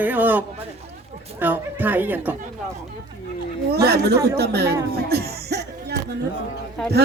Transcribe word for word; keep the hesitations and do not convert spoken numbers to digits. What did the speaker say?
ออก เอาถ่ายอย่างก่อน ยอดมนุษย์อุลตร้าแมน ยอดมนุษย์